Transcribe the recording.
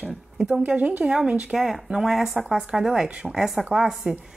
Então, o que a gente realmente quer não é essa classe card election. Essa classe,